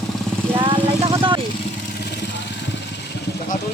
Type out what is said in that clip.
ইয়া আল্লাহ, ইটা কত করি? কার্টুন।